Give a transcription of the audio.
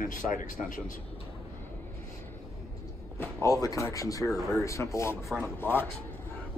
Inch side extensions. All of the connections here are very simple on the front of the box.